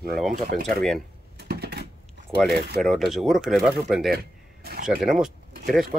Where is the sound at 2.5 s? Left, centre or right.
Right.